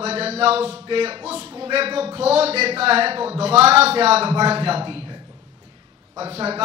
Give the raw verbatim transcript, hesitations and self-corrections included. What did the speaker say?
वजल्ला उसके उस कुएं को खोल देता है तो दोबारा से आग भड़क जाती है। और सरकार।